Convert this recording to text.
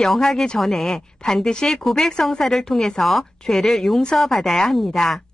영하기 전에 반드시 고백성사를 통해서 죄를 용서받아야 합니다.